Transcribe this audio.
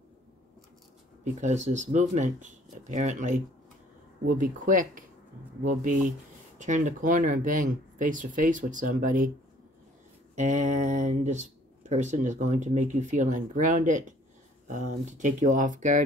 Because this movement, apparently, will be quick, will be turn the corner and bang, face to face with somebody. And this person is going to make you feel ungrounded, to take you off guard.